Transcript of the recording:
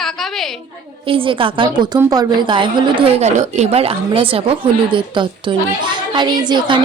এই যে কাকার প্রথম পর্বের গায়ে হলুদ হয়ে গেল, এবার আমরা যাব হলুদের তত্ত্ব নিয়ে। আর এই যে এখানে।